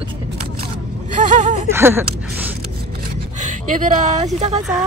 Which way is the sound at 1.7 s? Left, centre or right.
Centre.